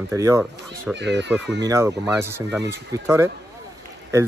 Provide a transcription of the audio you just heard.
Anterior fue fulminado con más de 60.000 suscriptores. El